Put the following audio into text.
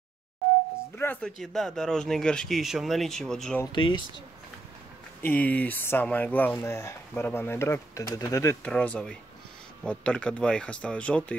Здравствуйте, да, дорожные горшки еще в наличии, вот желтый есть. И самое главное, барабанная дробь, розовый. Вот только два их осталось, желтый.